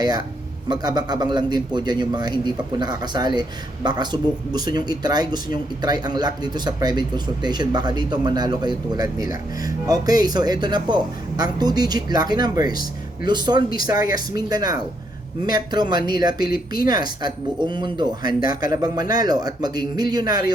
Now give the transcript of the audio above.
Kaya mag-abang-abang lang din po dyan yung mga hindi pa po nakakasali. Baka gusto nyong itry ang luck dito sa private consultation. Baka dito manalo kayo tulad nila. Okay, so ito na po ang 2-digit lucky numbers. Luzon, Visayas, Mindanao, Metro Manila, Pilipinas at buong mundo. Handa ka na bang manalo at maging milyonaryo?